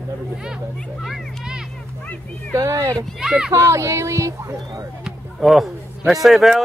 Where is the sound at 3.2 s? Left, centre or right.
Centre.